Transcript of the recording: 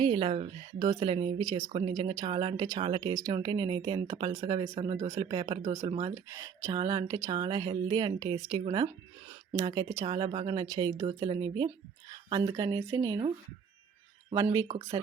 ఇలా దోశలు అనేవి చేసుకోండి. నిజంగా చాలా అంటే చాలా టేస్టీ ఉంటాయి. నేనైతే ఎంత పలసగా వేసానో దోశలు, పేపర్ దోశలు మాదిరి చాలా అంటే చాలా healthy and tasty కూడా. నాకైతే చాలా బాగా నచ్చాయి దోశలు అనేవి. అందుకనేసి నేను 1 వీక్ ఒకసారి.